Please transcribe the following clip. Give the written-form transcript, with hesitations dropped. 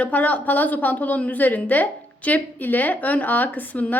Palazzo pantolonun üzerinde cep ile ön ağ kısmının